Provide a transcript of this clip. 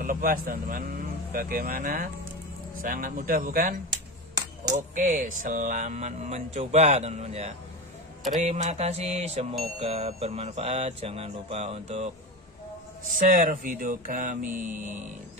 Terlepas teman-teman. Bagaimana? Sangat mudah bukan? Oke, selamat mencoba teman-teman ya. Terima kasih, semoga bermanfaat. Jangan lupa untuk share video kami.